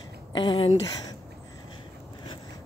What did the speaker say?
And